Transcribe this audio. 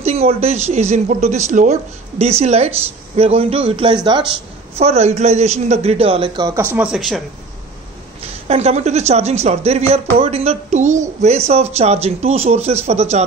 Voltage is input to this load DC lights. We are going to utilize that for utilization in the grid, customer section. And coming to the charging slot, there we are providing the two ways of charging, two sources for the charging.